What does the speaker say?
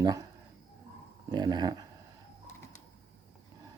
เนาะ เนี่ยนะฮะ